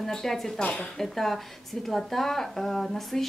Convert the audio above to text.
На 5 этапов. Это светлота, насыщенность.